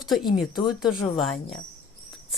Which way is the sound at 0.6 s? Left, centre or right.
Centre.